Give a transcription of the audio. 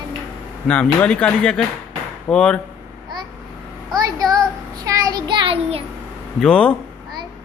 नाम जी वाली काली जैकेट और दो सारी गाड़ियाँ। जो।